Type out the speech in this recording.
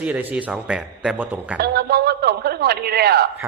ได้ 428 แต่บ่ตรงกัน เออ บ่ตรงคืองวดที่แล้ว คร